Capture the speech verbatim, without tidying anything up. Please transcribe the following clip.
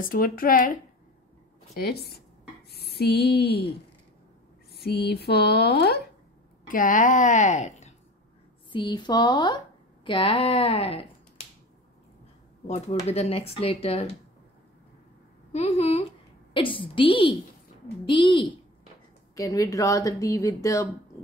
Just what read? It's C. C for cat. C for cat. What would be the next letter? Mm-hmm. It's D. D. Can we draw the D with the